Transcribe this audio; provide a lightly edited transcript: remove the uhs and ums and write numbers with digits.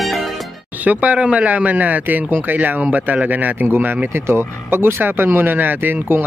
So para malaman natin kung kailangan ba talaga natin gumamit nito, pag-usapan muna natin kung